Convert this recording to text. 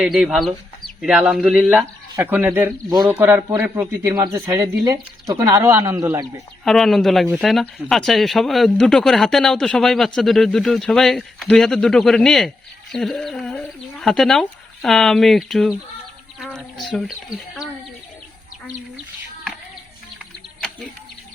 এটাই ভালো, এটা আলহামদুলিল্লাহ। এখন এদের বড় করার পরে প্রকৃতির মাঝে ছেড়ে দিলে তখন আরো আনন্দ লাগবে। আরো আনন্দ লাগবে, তাই না? আচ্ছা, সব দুটো করে হাতে নাও তো সবাই, বাচ্চা দুটো দুটো সবাই দুই হাতে দুটো করে নিয়ে হাতে নাও। আমি একটু ছবিটা তুলি।